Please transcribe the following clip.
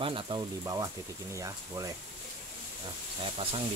Atau di bawah titik ini ya, boleh. Nah, saya pasang di